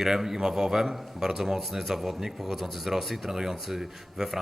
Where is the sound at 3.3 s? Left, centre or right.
Centre.